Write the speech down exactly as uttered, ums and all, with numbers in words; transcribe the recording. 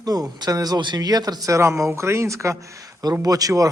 Ну, це не зовсім єтер, це рама українська, робочий орган.